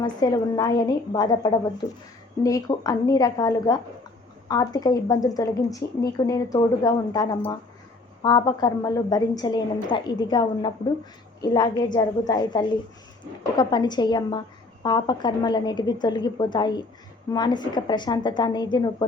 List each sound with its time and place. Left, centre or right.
0.0 s a woman's voice: centre